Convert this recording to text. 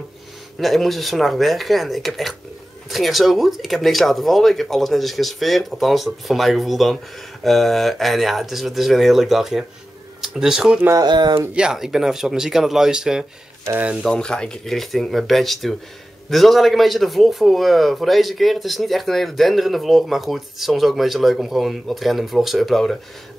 Ja, ik moest dus vandaag werken en ik heb echt... Het ging echt zo goed. Ik heb niks laten vallen. Ik heb alles netjes geserveerd. Althans, dat voor mijn gevoel dan. En ja, het is weer een heel leuk dagje. Dus goed, maar ja, ik ben even wat muziek aan het luisteren. En dan ga ik richting mijn bedje toe. Dus dat is eigenlijk een beetje de vlog voor deze keer. Het is niet echt een hele denderende vlog, maar goed. Het is soms ook een beetje leuk om gewoon wat random vlogs te uploaden.